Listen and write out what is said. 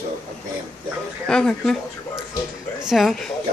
Okay. So.